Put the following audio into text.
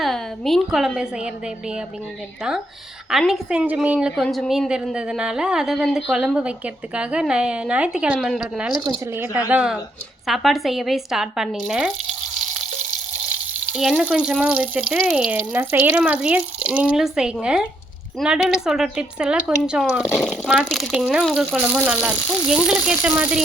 மீன் குழம்பு செய்கிறது எப்படி அப்படிங்கிறது தான். அன்றைக்கி செஞ்ச மீனில் கொஞ்சம் மீந்து இருந்ததுனால அதை வந்து குழம்பு வைக்கிறதுக்காக ஞாயிற்றுக்கிழமன்றதுனால கொஞ்சம் லேட்டாக தான் சாப்பாடு செய்யவே ஸ்டார்ட் பண்ணினேன். எண்ணெய் கொஞ்சமாக ஊற்றிட்டு நான் செய்கிற மாதிரியே நீங்களும் செய்யுங்க. நடுவில் சொல்கிற டிப்ஸ் எல்லாம் கொஞ்சம் மாற்றிக்கிட்டிங்கன்னா உங்கள் குழம்பும் நல்லாயிருக்கும். எங்களுக்கு ஏற்ற மாதிரி.